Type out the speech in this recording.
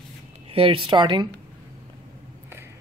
Here it's starting.